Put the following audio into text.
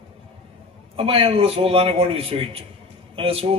അപ്പൊ അയാൾ റസൂലുള്ളാഹിനെ കൊണ്ട് വിശ്വസിച്ചു. റസൂൽ.